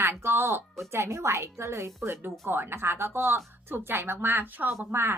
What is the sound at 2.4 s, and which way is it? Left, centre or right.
Speech, right.